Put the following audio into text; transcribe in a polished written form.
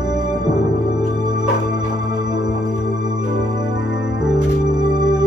(no speech)